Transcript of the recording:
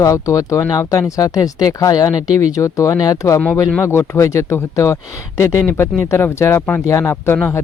આવતો હતો અને આવતાની સાથે જ તે ખાય અને ટીવી જોતો અને અથવા મોબાઈલમાં ગોઠવાઈ જતો હતો. તે તેની પત્ની તરફ જરા પણ ધ્યાન આપતો ન હતો.